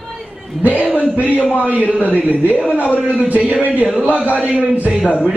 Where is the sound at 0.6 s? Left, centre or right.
Right.